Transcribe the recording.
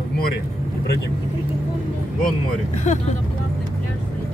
В море. Ибрагим. Вон море. Надо платный пляж.